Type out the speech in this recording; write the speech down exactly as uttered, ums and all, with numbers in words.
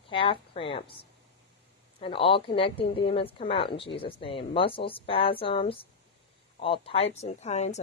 Calf cramps, and all connecting demons come out in Jesus' name. Muscle spasms, all types and kinds.